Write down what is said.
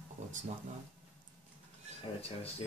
Kurz Nachnamen. Eratosthenes.